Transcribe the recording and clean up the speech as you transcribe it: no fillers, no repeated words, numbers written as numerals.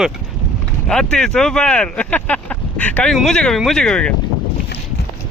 அத்தி சூப்பர். கவிங்க மூஞ்ச கவிங்க மூஞ்ச கவிங்க.